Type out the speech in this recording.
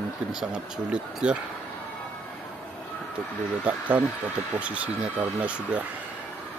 Mungkin sangat sulit ya untuk diletakkan atau posisinya karena sudah.